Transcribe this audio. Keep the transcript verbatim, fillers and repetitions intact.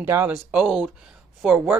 Dollars owed for work.